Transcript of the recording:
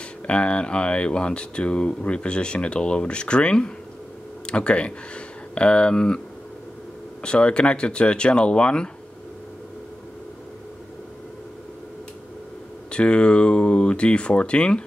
And I want to reposition it all over the screen. Okay, so I connected channel 1 to D14.